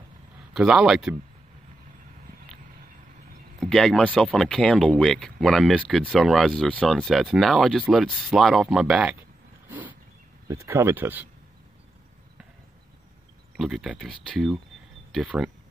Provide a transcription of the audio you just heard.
Because I like to gag myself on a candle wick when I miss good sunrises or sunsets. Now I just let it slide off my back. It's covetous. Look at that. There's two different